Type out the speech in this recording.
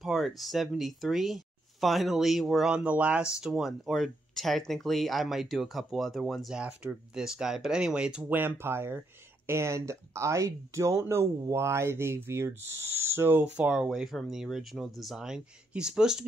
Part 73. Finally, we're on the last one. Or technically, I might do a couple other ones after this guy. But anyway, it's Whampire. And I don't know why they veered so far away from the original design. He's supposed to